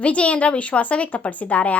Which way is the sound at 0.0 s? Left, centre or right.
Left.